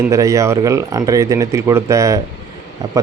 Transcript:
ஐயா அவர்கள் அன்றைய தினத்தில் கொடுத்த.